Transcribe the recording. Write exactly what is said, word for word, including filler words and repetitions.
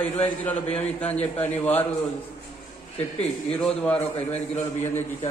ఇరవై ఐదు కిలోల బియ్యం ఇస్తా అని చెప్పని వారు చెప్పి ఈ రోజు వారు ఒక ఇరవై ఐదు కిలోల బియ్యం తెచ్చి ఇచ్చారు.